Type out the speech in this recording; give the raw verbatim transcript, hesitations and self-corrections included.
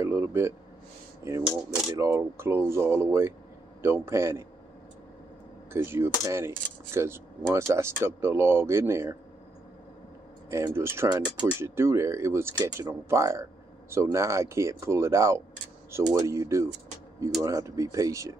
A little bit, and it won't let it all close all the way. Don't panic, 'cause you'll panic. Because once I stuck the log in there and was trying to push it through there, it was catching on fire. So now I can't pull it out. So what do you do? You're gonna have to be patient.